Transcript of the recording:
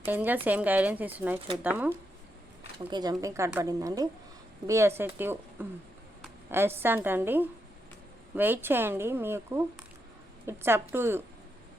Angels ఏం guidance ఇస్తున్నాయి చూద్దాము. Okay, jumping card పడిందండి. Be assertive, yes అంటండి. వెయిట్ చేయండి, మీకు it's up to you.